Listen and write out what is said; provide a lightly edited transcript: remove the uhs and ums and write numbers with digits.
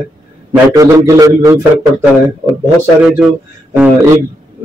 nitrogen के level में भी फर्क पड़ता है और बहुत सारे जो एक